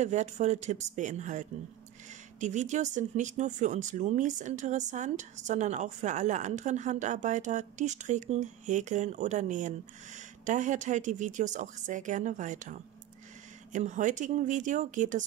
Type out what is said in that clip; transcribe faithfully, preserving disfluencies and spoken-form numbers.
Wertvolle Tipps beinhalten. Die Videos sind nicht nur für uns Lumis interessant, sondern auch für alle anderen Handarbeiter, die stricken, häkeln oder nähen. Daher teilt die Videos auch sehr gerne weiter. Im heutigen Video geht es